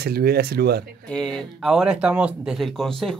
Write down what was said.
ese lugar? Ahora estamos desde el Consejo.